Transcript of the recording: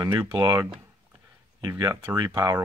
A new plug, you've got three power